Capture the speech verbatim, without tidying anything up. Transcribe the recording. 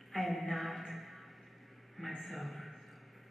I am not myself.